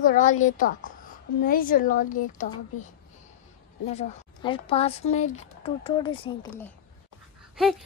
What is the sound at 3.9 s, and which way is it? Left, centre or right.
Speech, centre.